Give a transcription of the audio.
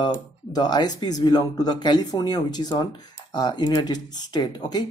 The ISPs belong to the California, which is on United States. Okay.